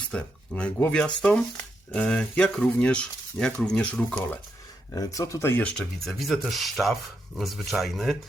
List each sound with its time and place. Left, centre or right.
0.1 s speech: centre
4.9 s speech: left
5.5 s speech: left
5.7 s speech: centre